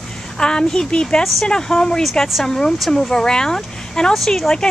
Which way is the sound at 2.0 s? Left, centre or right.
Centre.